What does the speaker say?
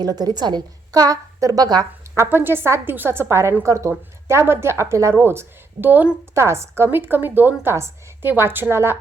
तरी चालेल. का तर बघा, आपण जे 7 दिवसाचं पारायण करतो त्यामध्ये आपल्याला रोज 2 तास, कमीत कमी 2 तास ते वाचनाला.